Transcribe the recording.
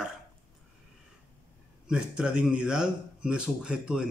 Nuestra dignidad no es objeto de